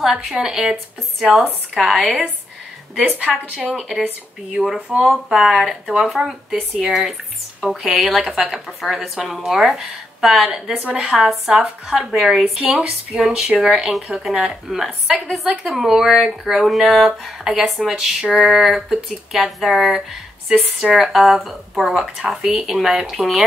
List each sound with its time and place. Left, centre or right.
0.0 s speech: centre
2.0 s a woman's voice: centre
3.3 s speech: centre
4.5 s speech: centre
7.9 s speech: centre